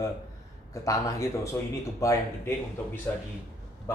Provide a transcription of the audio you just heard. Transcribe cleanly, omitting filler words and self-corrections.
ke tanah gitu. So you need to buy yang gede untuk bisa di.